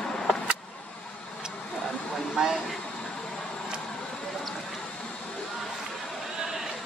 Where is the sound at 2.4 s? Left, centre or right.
Centre.